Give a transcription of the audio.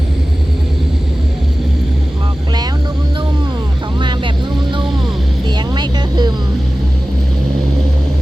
บอกแล้วนุ่มๆ เขามาแบบนุ่มๆ เสียงไม่กระหึ่ม